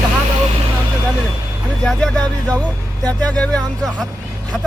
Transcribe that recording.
10 गावं पूर्ण आमचे झालेले आहेत. आणि ज्या ज्या गावी जाऊ त्या त्या गावी आमचं हाता.